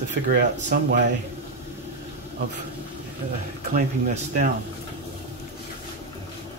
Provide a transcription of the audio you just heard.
To figure out some way of clamping this down.